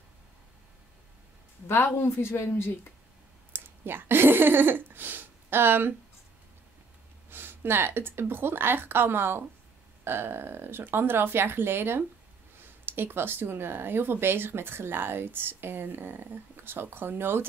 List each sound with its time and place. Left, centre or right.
1.7 s speech: left
3.5 s speech: right
7.2 s speech: right